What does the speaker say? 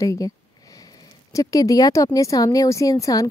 रही है, जबकि दिया तो अपने सामने उसी इंसान।